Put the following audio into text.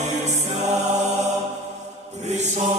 Прийшов.